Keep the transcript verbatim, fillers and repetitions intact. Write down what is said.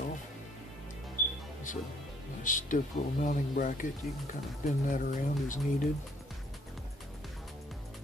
It's a nice stiff little mounting bracket. You can kind of bend that around as needed.